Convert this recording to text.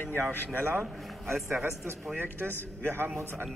Ein Jahr schneller als der Rest des Projektes. Wir haben uns an